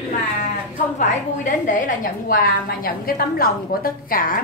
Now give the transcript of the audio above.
Mà không phải vui đến để là nhận quà mà nhận cái tấm lòng của tất cả.